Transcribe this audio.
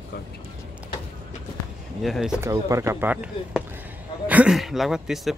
यह है इसका ऊपर का पार्ट। लगभग 30 से